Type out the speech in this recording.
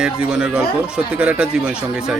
জীবনের গল্প, সত্যিকার একটা জীবন সঙ্গী চাই।